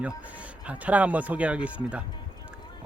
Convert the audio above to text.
차량 한번 소개하겠습니다.